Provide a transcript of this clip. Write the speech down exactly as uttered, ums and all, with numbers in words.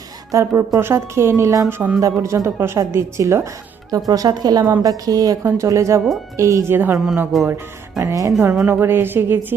তারপর প্রসাদ খেয়ে নিলাম, সন্ধ্যা পর্যন্ত প্রসাদ দিচ্ছিল, তো প্রসাদ খেলাম আমরা। খেয়ে এখন চলে যাব এই যে ধর্মনগর, মানে ধর্মনগরে এসে গেছি।